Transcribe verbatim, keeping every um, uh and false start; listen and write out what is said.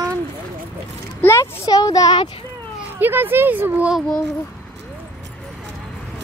Let's show that. You can see his whoa whoa.